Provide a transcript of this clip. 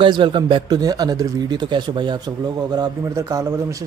Guys welcome back to the another video. तो कैसे हो भाई आप सब लोग? अगर आप भी मेरे कार लवर तो।